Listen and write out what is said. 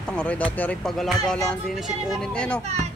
Tangaray, dati rin pag-alagalaan din si Punin eh, no?